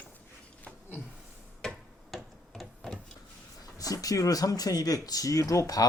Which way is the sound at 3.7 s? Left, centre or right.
Left.